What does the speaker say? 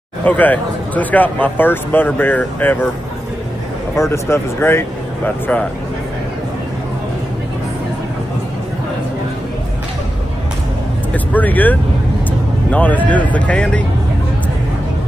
Okay, just got my first butterbeer ever. I've heard this stuff is great. About to try it. It's pretty good. Not as good as the candy.